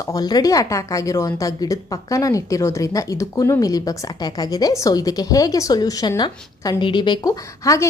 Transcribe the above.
Already attack ಆಗಿರುವಂಥ ಗಿಡದ ಪಕ್ಕ ನಾನು ಇಟ್ಟಿರೋದ್ರಿಂದ ಇದಕ್ಕೂ ಮಿಲಿಬಗ್ಸ್ ಅಟ್ಯಾಕ್ ಆಗಿದೆ. ಸೊ ಇದಕ್ಕೆ ಹೇಗೆ ಸೊಲ್ಯೂಷನ್ನ ಕಂಡುಹಿಡಿಬೇಕು, ಹಾಗೆ.